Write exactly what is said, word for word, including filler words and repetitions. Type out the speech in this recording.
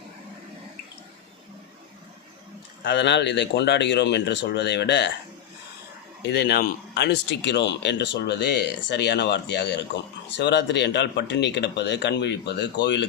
அதனால் இதை கொண்டாடுகிறோம் என்று சொல்வதை விட இதை நாம் அனுஷ்டிக்கிறோம் என்று சொல்வதே சரியான வார்த்தையாக இருக்கும். சிவராத்திரி என்றால் பட்டினி கிடப்பது, கண் விழிப்பது, கோவிலுக்கு.